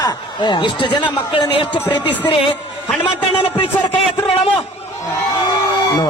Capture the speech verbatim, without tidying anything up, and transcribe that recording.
ಇಷ್ಟು ಜನ ಮಕ್ಕಳನ್ನ ಎಷ್ಟು ಪ್ರೀತಿಸ್ತೀರಿ? ಹನುಮಂತಣ್ಣನ ಪ್ರೀತಿಸೋರ್ ಕೈ ಎತ್ತರ ನೋಡಮ್ಮ.